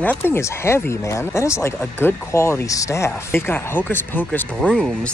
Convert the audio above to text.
That thing is heavy, man. That is like a good quality staff. They've got Hocus Pocus brooms.